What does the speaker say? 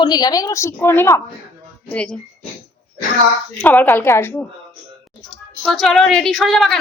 নিলাম, এগুলো ঠিক করে নিলাম। এই যে আবার কালকে আসবো। তো চলো রেডি, সরে যাবা কেন?